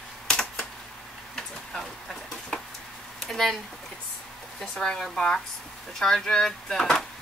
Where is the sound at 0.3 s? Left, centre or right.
Centre.